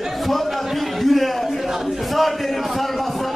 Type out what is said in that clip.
Sonra bir güle sar derim sarmazsan.